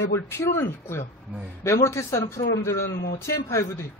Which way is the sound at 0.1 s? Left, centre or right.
Left.